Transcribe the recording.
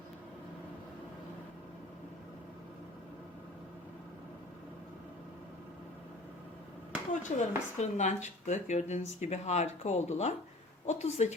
Poğaçalarımız fırından çıktı. Gördüğünüz gibi harika oldular. 30 dakika.